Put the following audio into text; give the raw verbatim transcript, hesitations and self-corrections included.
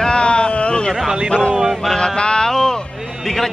Lu kira Bali doang. Pada nggak tahu. Dikira.